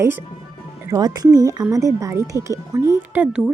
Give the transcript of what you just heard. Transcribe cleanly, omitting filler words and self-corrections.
রথ নিয়ে আমাদের বাড়ি থেকে অনেকটা দূর।